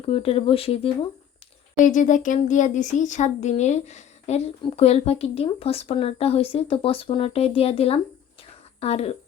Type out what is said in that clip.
ইনকিউবেটরে বসিয়ে দিব। এই যে দেখেন দিয়া দিছি 7 দিনের কোয়েল পাখির ডিম, 55টা হয়েছে, তো 55টাই দিয়া দিলাম। আর